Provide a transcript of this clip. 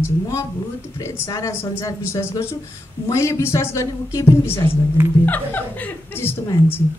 म भूत प्रेत सारा संसार विश्वास गर्छु, मैले विश्वास गर्ने ऊ केही पनि विश्वास गर्दैन फेरि, त्यस्तो मान्छे।